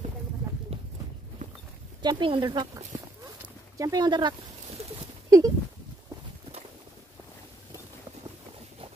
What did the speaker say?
Jumping on the rock. Jumping on the rock.